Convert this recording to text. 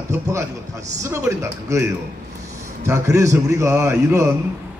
덮어가지고 다 쓸어버린다 그거예요. 자, 그래서 우리가 이런